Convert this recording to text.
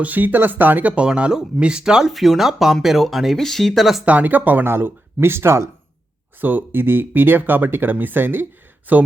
శీతల స్థానిక పవనాలు మిస్ట్రాల్, ఫ్యూనా, పాంపెరో అనేవి శీతల స్థానిక పవనాలు. మిస్ట్రాల్, సో ఇది పీడిఎఫ్ కాబట్టి ఇక్కడ మిస్ అయింది. సో